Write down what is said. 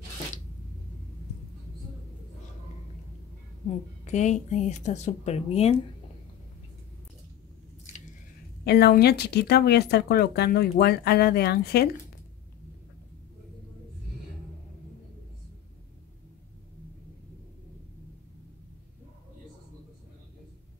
Ok, ahí está súper bien. En la uña chiquita voy a estar colocando igual ala de ángel.